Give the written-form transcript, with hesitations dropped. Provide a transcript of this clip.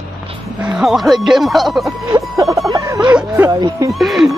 हमारे गेम। भाई।